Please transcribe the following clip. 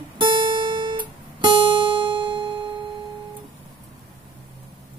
(no speech)